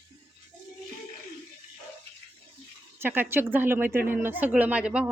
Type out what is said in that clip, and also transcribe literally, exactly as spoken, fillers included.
चकाचक झालं मैत्रिणींना सगळं माझ्या भावा.